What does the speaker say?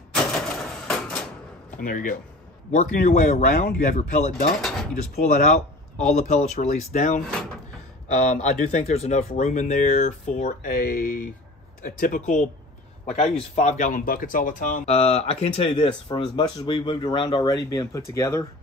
And there you go. Working your way around, you have your pellet dump. You just pull that out. All the pellets released down. I do think there's enough room in there for a typical, like I use 5-gallon buckets all the time. I can tell you this, from as much as we've moved around already being put together,